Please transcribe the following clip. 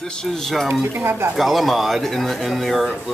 This is calamari in their